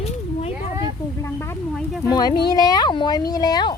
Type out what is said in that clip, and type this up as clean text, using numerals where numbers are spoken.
หมวยบอกไปปลูกหลังบ้านหมวยเด้อ หมวยมีแล้ว หมวยมีแล้ว